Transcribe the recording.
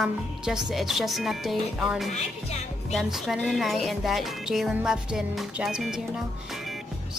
It's just an update on them spending the night and that Jalen left and Jasmine's here now.